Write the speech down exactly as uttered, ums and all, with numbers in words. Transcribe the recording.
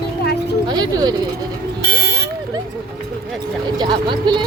জামা খুলে।